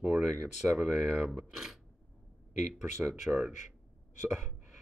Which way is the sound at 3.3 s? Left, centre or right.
Right.